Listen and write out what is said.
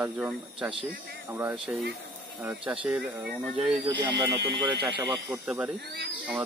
একজন চাষি, আমরা সেই চাষির অনুযায়ী যদি আমরা নতুন করে চাষাবাদ করতে পারি, আমরা।